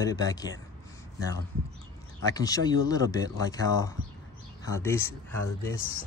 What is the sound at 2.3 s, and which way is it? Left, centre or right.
Speech, centre.